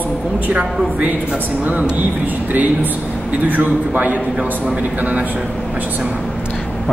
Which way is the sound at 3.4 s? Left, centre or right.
Right.